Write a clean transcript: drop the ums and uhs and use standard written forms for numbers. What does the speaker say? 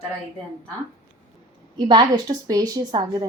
ಥರ ಇದೆ ಅಂತ. ಈ ಬ್ಯಾಗ್ ಎಷ್ಟು ಸ್ಪೇಷಿಯಸ್ ಆಗಿದೆ.